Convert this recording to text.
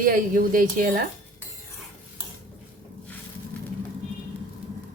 येऊ द्यायची याला.